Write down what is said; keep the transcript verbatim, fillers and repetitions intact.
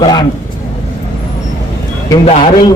இந்த அருள்.